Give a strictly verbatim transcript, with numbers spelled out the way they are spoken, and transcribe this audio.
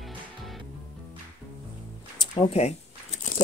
Okay.